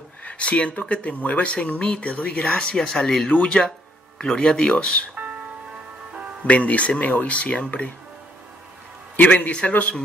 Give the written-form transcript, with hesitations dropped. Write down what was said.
Siento que te mueves en mí, te doy gracias, aleluya, gloria a Dios. Bendíceme hoy siempre. Y bendice a los